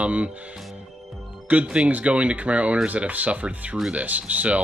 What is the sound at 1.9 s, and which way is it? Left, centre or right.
Speech, right.